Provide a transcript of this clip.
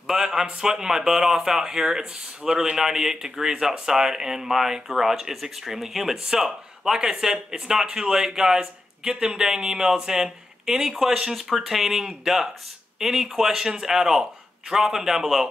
But I'm sweating my butt off out here. It's literally 98 degrees outside and my garage is extremely humid. So, like I said, it's not too late, guys. Get them dang emails in. Any questions pertaining ducks, any questions at all, drop them down below.